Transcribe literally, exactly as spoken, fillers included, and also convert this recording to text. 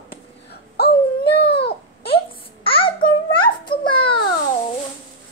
Oh no, it's a Gruffalo!